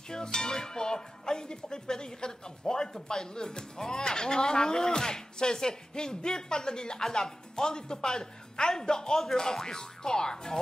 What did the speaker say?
Excuse me po, ay hindi po kayo pwede, you cannot afford to buy Louis Vuitton. Sabi ng mga sese, hindi pala nila alam, only to find, I'm the owner of the store.